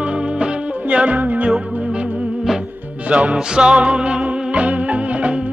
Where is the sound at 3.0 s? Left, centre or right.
Right.